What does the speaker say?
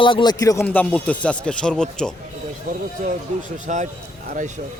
কলাগুলা কিরকম দাম বলতেছে আজকে সর্বোচ্চ? সর্বোচ্চ 260, 250।